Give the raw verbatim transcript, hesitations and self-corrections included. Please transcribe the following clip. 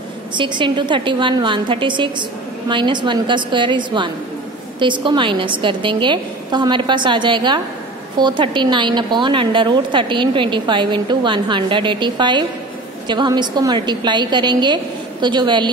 Six into thirty one one thirty six minus one का square is one, तो इसको minus कर देंगे तो हमारे पास आ जाएगा four thirty nine upon under root thirteen twenty five into one hundred eighty five. जब हम इसको मल्टीप्लाई करेंगे तो जो वैल्यू।